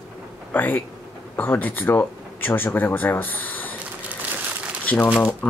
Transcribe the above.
はい、本日の朝食でございます。昨日の